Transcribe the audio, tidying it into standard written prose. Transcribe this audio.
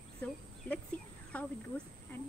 So let's see how it goes and